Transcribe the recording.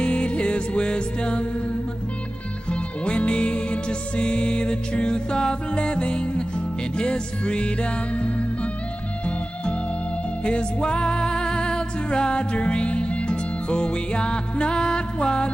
His wisdom. We need to see the truth of living in His freedom. His wilds are our dreams, for we are not what.